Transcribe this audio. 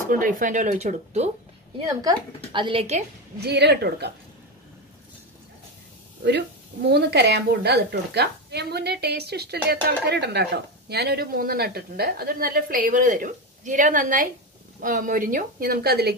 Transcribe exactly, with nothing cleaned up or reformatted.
Spoon refined oil ഒഴിച്ചു കൊടുത്തു. ഇനി നമുക്ക് അതിലേക്ക് ജീരകം ഇട്ട് കൊടുക്കാം. ഒരു മൂന്ന് കരയാമ്പൂ ഉണ്ട്, അതിട്ട് കൊടുക്കാം. കരയാമ്പൂവിന്റെ ടേസ്റ്റ് ഇഷ്ടമില്ലാത്ത ആൾക്കാർ ഇടണ്ട കേട്ടോ. ഞാനൊരു മൂന്നെണ്ണം ഇട്ടിട്ടുണ്ട്, അതൊരു നല്ല ഫ്ലേവർ തരും. ജീരകം നന്നായി മൊരിഞ്ഞു. ഇനി നമുക്ക് അതിലേക്ക്